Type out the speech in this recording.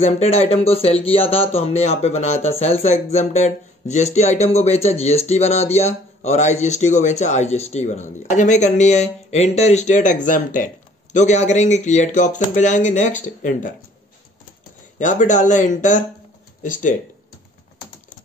Exempted item को cell किया था तो हमने यहाँ पे बनाया था sales exempted, GST item को बेचा जीएसटी बना दिया और आईजीएसटी को बेचा आईजीएसटी बना दिया। आज हमें करनी है inter state exempted, तो क्या करेंगे, क्रिएट के ऑप्शन पे जाएंगे, नेक्स्ट इंटर, यहाँ पे डालना है इंटर स्टेट।